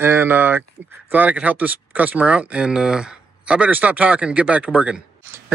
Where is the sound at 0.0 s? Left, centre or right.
Centre.